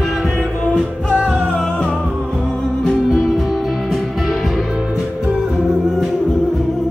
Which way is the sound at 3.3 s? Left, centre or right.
Centre.